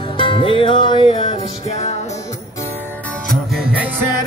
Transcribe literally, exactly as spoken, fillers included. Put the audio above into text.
Néha ilyen is kell, csak egy egyszerű.